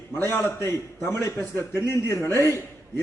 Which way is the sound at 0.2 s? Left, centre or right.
Left.